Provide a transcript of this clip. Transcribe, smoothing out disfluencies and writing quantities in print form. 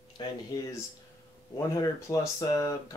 And his 100 plus sub.